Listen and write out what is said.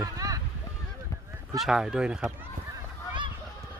ผู้ชายด้วยนะครับ